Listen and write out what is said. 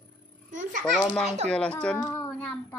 Kolomang violacen. Oh, nyampak.